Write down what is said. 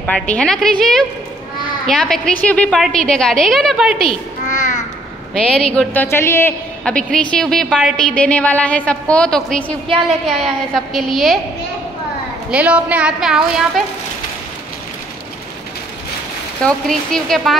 Party है ना क्रिशिव? यहाँ पे क्रिशिव भी पार्टी देगा, देगा ना party? Very good. तो चलिए अभी क्रिशिव भी पार्टी देने वाला है सबको। तो क्रिशिव क्या लेके आया है सबके लिए? ले लो अपने हाथ में, आओ यहाँ पे। तो क्रिशिव के पास।